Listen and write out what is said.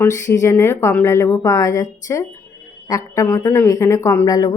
এখন সিজনের কমলা লেবু পাওয়া যাচ্ছে। একটা মতন আমি এখানে কমলা লেবু।